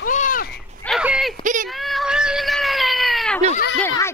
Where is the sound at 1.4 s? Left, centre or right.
Right.